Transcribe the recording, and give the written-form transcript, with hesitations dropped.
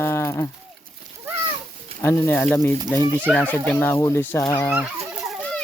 Ano na alamid na hindi sinasadyang nahuli sa.